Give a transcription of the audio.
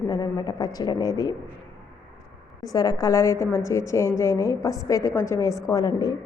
అనమాట పచ్చడి అనేది. సరే, కలర్ అయితే మంచిగా చేంజ్ అయినాయి. పసుపు అయితే కొంచెం వేసుకోవాలండి.